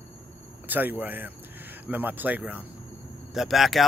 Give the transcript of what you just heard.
I'll tell you where I am. I'm in my playground. That back